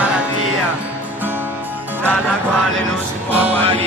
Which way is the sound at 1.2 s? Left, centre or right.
Centre.